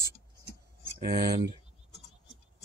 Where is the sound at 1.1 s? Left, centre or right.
Right.